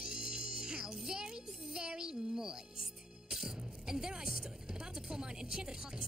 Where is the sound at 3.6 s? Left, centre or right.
Right.